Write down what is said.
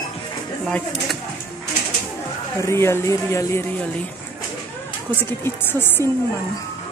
Like, really, really, really. Cause ek het iets gesien, man.